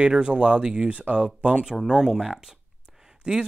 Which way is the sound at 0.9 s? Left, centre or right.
Right.